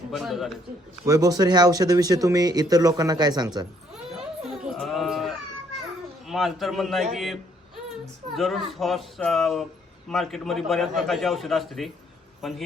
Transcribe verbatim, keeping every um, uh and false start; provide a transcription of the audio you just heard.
बंद झाले. वैभव सर, ह्या औषधाविषयी तुम्ही इतर लोकांना काय सांगचाल? अं, माझं तर म्हणणं आहे की जरूर हॉर्स मार्केटमध्ये बऱ्याच प्रकारची औषधं असते ती, पण ही.